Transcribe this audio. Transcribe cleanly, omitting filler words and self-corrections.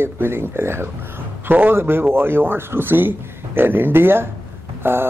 Feeling they have. So he wants to see an India.